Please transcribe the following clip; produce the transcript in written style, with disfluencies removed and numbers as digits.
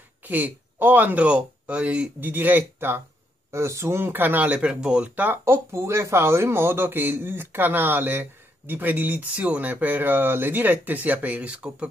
Che o andrò di diretta su un canale per volta, oppure farò in modo che il canale di predilizione per le dirette sia Periscope.